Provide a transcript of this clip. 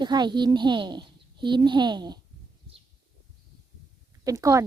คล้ายๆหินแห่ หินแห่ เป็นก้อน